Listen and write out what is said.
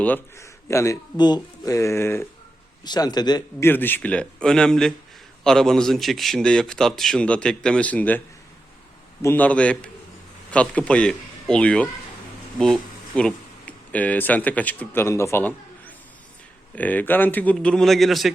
Yani bu sentede bir diş bile önemli. Arabanızın çekişinde, yakıt artışında, teklemesinde bunlar da hep katkı payı oluyor. Bu grup sente kaçıklıklarında falan. Garanti durumuna gelirsek.